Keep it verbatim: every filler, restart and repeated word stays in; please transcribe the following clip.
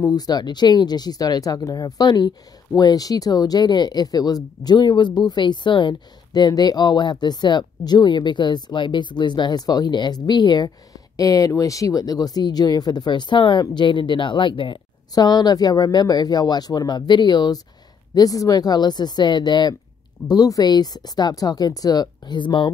Mood started to change and she started talking to her funny when she told Jaidyn if it was Junior was Blueface's son, then they all would have to accept Junior because, like, basically it's not his fault he didn't ask to be here. And when she went to go see Junior for the first time, Jaidyn did not like that. So I don't know if y'all remember, if y'all watched one of my videos, this is when Karlissa said that Blueface stopped talking to his mom,